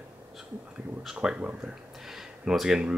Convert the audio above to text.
So I think it works quite well there. And once again,